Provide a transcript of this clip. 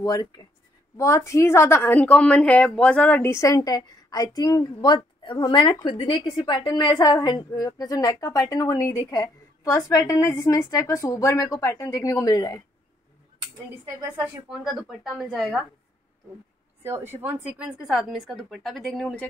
Work है, बहुत ही ज़्यादा अनकॉमन है, बहुत ज़्यादा डिसेंट है। I think बहुत मैंने खुद ने किसी पैटर्न में ऐसा अपना जो नेक का पैटर्न है वो नहीं देखा है। फर्स्ट पैटर्न है जिसमें इस टाइप का सोबर मेरे को पैटर्न देखने को मिल रहा है। एंड इस टाइप का इसका शिफॉन का दुपट्टा मिल जाएगा, तो शिफॉन सीक्वेंस के साथ में इसका दुपट्टा भी देखने को मिल जाएगा।